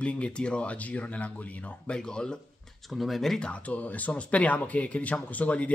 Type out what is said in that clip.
E tiro a giro nell'angolino. Bel gol, secondo me meritato, e speriamo che diciamo questo gol gli dia